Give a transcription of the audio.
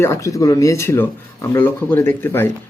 আকৃতিগুলো নিয়েছিল আমরা লক্ষ্য করে দেখতে পাই।